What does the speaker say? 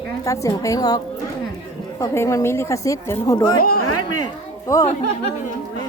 ตัดเสียงเพลงออก เพราะเพลงมันมีลิขสิทธิ์ เดี๋ยวหนูโดน โอ้